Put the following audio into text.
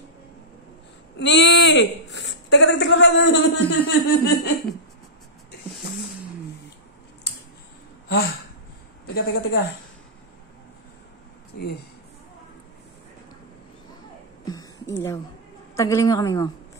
Ni! Teka, teka, teka. Ah. Teka, teka, teka. Sige. Ilaw. Tanggalin mo kamay mo.